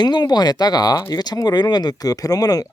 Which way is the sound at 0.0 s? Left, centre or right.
Left.